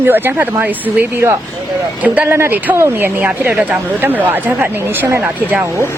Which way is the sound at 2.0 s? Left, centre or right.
Right.